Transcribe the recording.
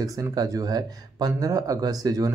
Election का जो है 15 अगस्त से जो है।